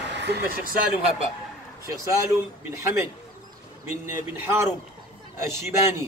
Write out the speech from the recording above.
Thumma Sheikh Salum hapa, Sheikh Salum bin Hamid bin Harub Shibani.